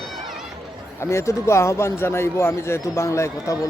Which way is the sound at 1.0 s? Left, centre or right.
Left.